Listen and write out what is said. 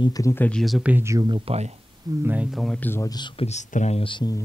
Em 30 dias eu perdi o meu pai, né? Então um episódio super estranho, assim.